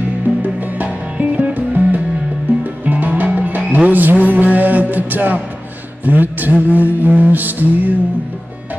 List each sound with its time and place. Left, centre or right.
0.4 s music: right
1.4 s music: right
6.0 s mantra: right